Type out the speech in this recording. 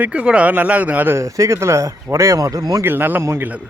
Stick கூட நல்லா இருக்குதுங்க. அது சீக்கிரத்தில் உடைய மாட்டுது. மூங்கில், நல்ல மூங்கில் அது.